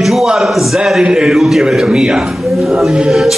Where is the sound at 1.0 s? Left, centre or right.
Centre.